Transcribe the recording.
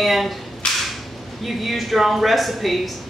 And you've used your own recipes.